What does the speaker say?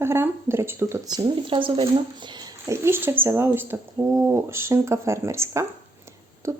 Грам. До речі, тут от ціну відразу видно. І ще взяла ось таку шинка фермерська. Тут